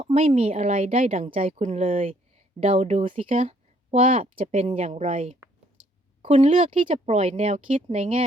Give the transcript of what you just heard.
ไม่มีอะไรได้ดั่งใจคุณเลย เดาดูสิคะว่าจะเป็นอย่างไร คุณเลือกที่จะปล่อยแนวคิดในแง่